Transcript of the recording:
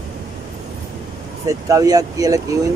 සෙත් කවියක් කියලා කියුවින්.